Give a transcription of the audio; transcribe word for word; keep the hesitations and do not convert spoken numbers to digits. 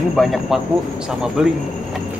Ini banyak paku sama beling.